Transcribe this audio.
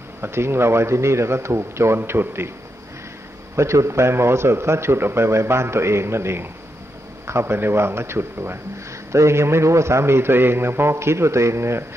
มาทิ้งเราไว้ที่นี่แล้วก็ถูกโจรฉุดอีก พอฉุดไปมโหสถก็ฉุดออกไปไว้บ้านตัวเองนั่นเอง เข้าไปในวังก็ฉุดไปไว้ตัวเองยังไม่รู้ว่าสามีตัวเองนะเพราะคิดว่าตัวเองเนี่ย